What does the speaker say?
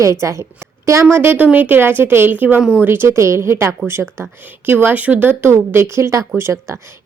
घ्यायचं आहे. त्यामध्ये तुम्ही तिळाचे तेल किंवा मोहरीचे तेल हे टाकू शकता किंवा शुद्ध तूप देखील टाकू शकता.